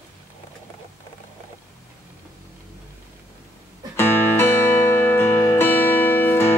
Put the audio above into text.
(no speech)